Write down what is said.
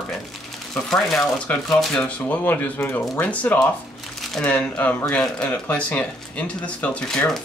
So for right now, let's go ahead and put it all together. So what we want to do is we're going to go rinse it off, and then we're going to end up placing it into this filter here. But